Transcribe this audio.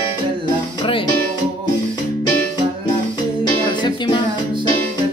Re. Re séptima.